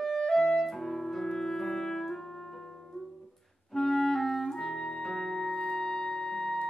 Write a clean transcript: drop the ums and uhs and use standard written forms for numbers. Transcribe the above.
(no speech)